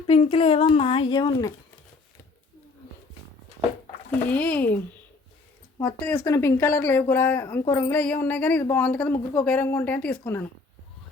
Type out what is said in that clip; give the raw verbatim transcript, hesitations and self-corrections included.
Pink లేవమ్మా, ఇవే ఉన్నాయి. ఇవి మొత్తం తీసుకున్న పింక్ కలర్ లేవు, గులా ఇంకో రంగులో ఇవే ఉన్నాయి. కానీ ఇది బాగుంది కదా, ముగ్గురికి ఒకే రంగు ఉంటాయని తీసుకున్నాను.